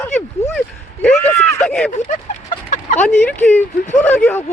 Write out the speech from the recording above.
이게 뭐야? 애가 세상에 아니 이렇게 불편하게 하고.